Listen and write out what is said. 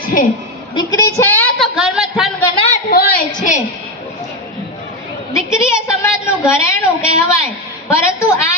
છે. દીકરી છે તો ઘરમાં થનગનાટ હોય છે. દીકરી એ સમાજનું ઘરેણું કહેવાય, પરંતુ આ